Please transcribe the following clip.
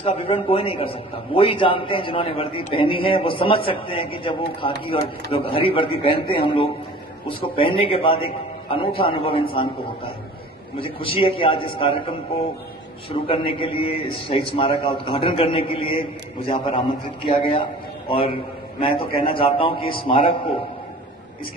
इसका विवरण कोई नहीं कर सकता, वो ही जानते हैं जिन्होंने वर्दी पहनी है, वो समझ सकते हैं कि जब वो खाकी और जो हरी वर्दी पहनते हैं हम लोग, उसको पहनने के बाद एक अनूठा अनुभव इंसान को होता है। मुझे खुशी है कि आज इस कार्यक्रम को शुरू करने के लिए, इस शहीद स्मारक का उद्घाटन करने के लिए मुझे यहाँ पर आमंत्रित किया गया और मैं तो कहना चाहता हूँ कि इस स्मारक को इसकी।